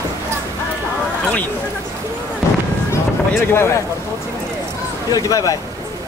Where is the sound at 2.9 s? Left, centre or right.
Left.